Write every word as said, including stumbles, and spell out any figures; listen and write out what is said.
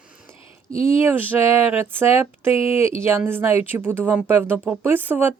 І вже рецепти, я не знаю, чи буду вам, певно, прописувати.